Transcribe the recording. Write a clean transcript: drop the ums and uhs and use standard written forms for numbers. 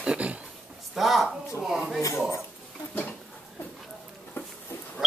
Stop. Alarm goes off.